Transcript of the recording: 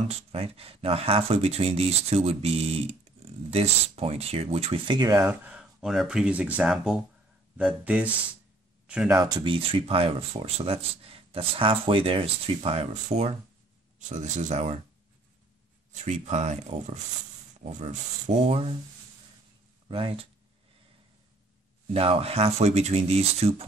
Right? Now halfway between these two would be this point here, which we figure out on our previous example that this turned out to be 3 pi over 4. So that's halfway there is 3 pi over 4. So this is our 3 pi over 4, right? Now halfway between these 2